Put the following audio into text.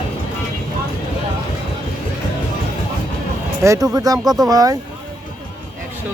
এই টুপির দাম কত ভাই?